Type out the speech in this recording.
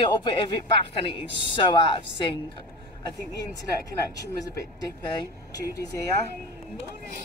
Little bit of it back and it is so out of sync. I think the internet connection was a bit dippy. Judy's here.